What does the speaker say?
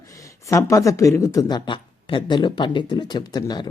సంపద పెరుగుతుందట పెద్దలు పండితులు చెబుతున్నారు.